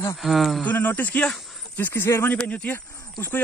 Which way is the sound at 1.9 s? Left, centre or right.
Left.